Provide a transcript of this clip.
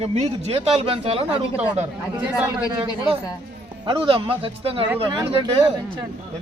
మీకు జీతాలు పెంచాలని అడుగుతూ ఉంటారు. అడుగుదామ్మా, ఖచ్చితంగా అడుగుదాం. ఎందుకంటే.